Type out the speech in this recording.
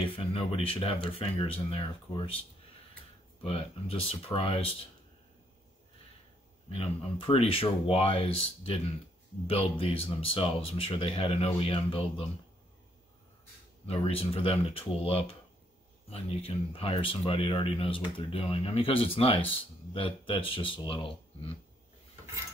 And nobody should have their fingers in there, of course. But I'm just surprised. I mean, I'm pretty sure Wise didn't build these themselves. I'm sure they had an OEM build them. No reason for them to tool up when you can hire somebody that already knows what they're doing. I mean, because it's nice. That's just a little.